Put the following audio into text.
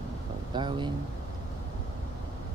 For Darwin.